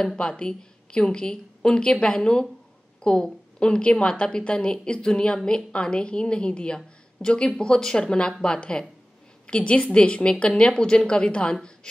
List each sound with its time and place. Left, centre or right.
0.2 s a woman's voice: centre